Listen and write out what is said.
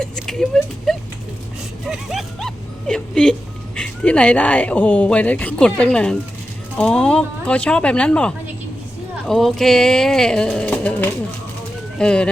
ไอศกรีมไม่เป็น FD ที่ไหนได้ โอ้โหไว้ได้กดตั้งนาน อ๋อเขาชอบแบบนั้นบ่ มันจะกินผีเสื้อ โอเค เออเออเออเออ